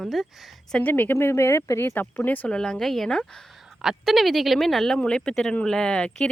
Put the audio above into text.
வந்து செஞ்ச மிக மிக மிக பெரிய தப்புன்னே சொல்லலாங்க. ஏன்னா அத்தனை விதைகளுமே நல்ல முளைப்பு திறன் உள்ள கீரை.